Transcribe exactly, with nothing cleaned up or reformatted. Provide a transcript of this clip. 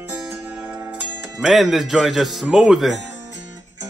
Man, this joint just smoothing.